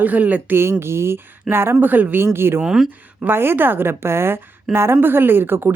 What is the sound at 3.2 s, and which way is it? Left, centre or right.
Speech, right.